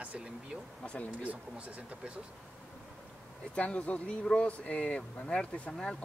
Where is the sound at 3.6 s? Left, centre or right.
Left.